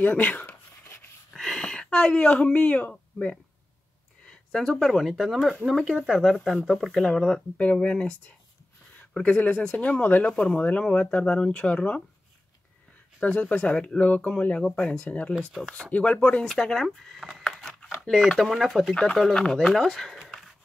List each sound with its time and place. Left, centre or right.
0.0 s speech: left
1.3 s speech: centre
4.3 s speech: centre
6.9 s speech: centre
9.2 s speech: centre
13.2 s speech: left
16.4 s speech: centre